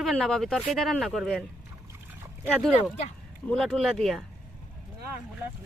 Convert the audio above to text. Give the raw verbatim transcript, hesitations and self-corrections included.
করবেন না ভাবি, তরকারি দিয়ে রান্না করবেন? এ দূর মূলা টুলা দিয়া। না, মূলা।